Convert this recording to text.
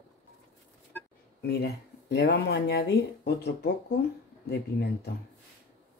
Mira, le vamos a añadir otro poco de pimentón.